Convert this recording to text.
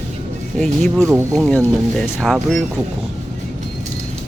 이게 2불 50이었는데 4불 90.